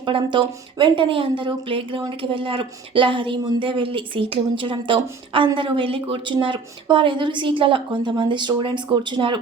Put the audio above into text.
చెప్పడంతో వెంటనే అందరూ ప్లే గ్రౌండ్కి వెళ్ళారు. లహరి ముందే వెళ్ళి సీట్లు ఉంచడంతో అందరూ వెళ్ళి కూర్చున్నారు. వారు ఎదురు సీట్లలో కొంతమంది స్టూడెంట్స్ కూర్చున్నారు.